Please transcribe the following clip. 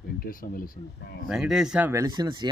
వెంకటేశ్వర వెలిసిన. వెంకటేశ్వర వెలిసిన.